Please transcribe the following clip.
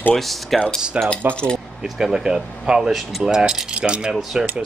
Boy Scout style buckle. It's got like a polished black gunmetal surface.